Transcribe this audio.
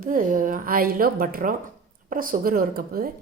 ஆயிலோ பட்டரோ, அப்புறம் சுகர் ஒரு கப்பு.